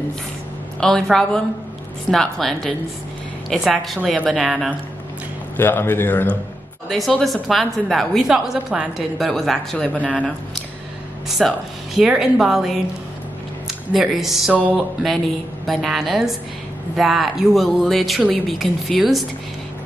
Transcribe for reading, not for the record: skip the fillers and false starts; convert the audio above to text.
Only problem, it's not plantains. It's actually a banana. Yeah, I'm eating it right now. They sold us a plantain that we thought was a plantain, but it was actually a banana. So here in Bali, there is so many bananas that you will literally be confused.